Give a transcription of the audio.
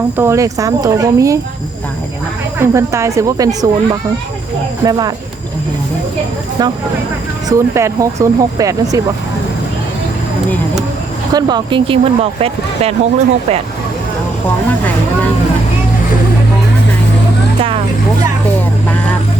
องตัวเลขสามตัวบ่มี มันตายแล้วนะ เพิ่นตายสิบ่เป็นศูนย์บ่คะแม่วาด เนาะ086 068จังซี่บ่ แน่เลย เพิ่นบอกจริงๆเพิ่นบอก8 86หรือ68 เอาของมาให้นะ ของมาให้ จ้า 68 บาท